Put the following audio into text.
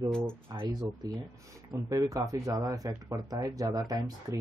जो आइज़ होती हैं उन पर भी काफ़ी ज़्यादा इफेक्ट पड़ता है ज़्यादा टाइम स्क्रीन।